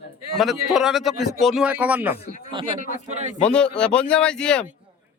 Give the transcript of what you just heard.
মানে তোর আরে তো কিছু কোনো হয় কমার নাম। বন্ধু বোনজামাই জিএম।